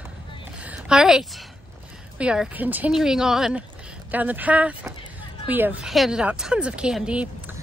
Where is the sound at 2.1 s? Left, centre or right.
Centre.